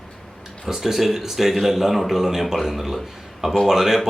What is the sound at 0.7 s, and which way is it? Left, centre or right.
A man's voice, centre.